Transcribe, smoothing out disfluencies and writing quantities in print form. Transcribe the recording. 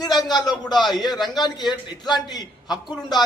రంగాల్లో కూడా ఏ రంగానికి ఎట్లాంటి హక్కులు ఉండాలి.